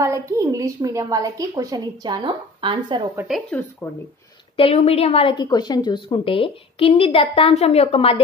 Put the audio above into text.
వాళ్ళకి, English medium వాళ్ళకి question ఇచ్చాను, ఆన్సర్ ఒకటే చూసుకోండి. తెలుగు మీడియం వాళ్ళకి క్వశ్చన్ చూసుకుంటే కింది దత్తాంశం యొక్క మధ్య